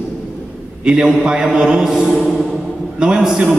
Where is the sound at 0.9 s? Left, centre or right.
Centre.